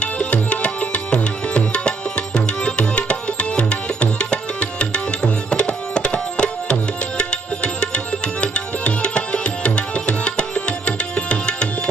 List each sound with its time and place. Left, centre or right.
0.0 s music: left
7.2 s tabla: left